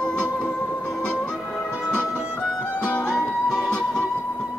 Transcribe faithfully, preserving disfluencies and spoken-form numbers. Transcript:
(no speech)